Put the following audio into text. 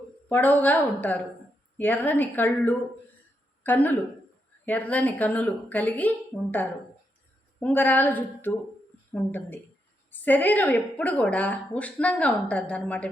పొడవుగా ఉంటారు. ఎర్రని కన్నులు కలిగి ఉంటారు. ఉంగరాల జుట్టు ఉంటుంది. శరీరం ఎప్పుడు కూడా ఉష్ణంగా ఉంటుంది అన్నమాట.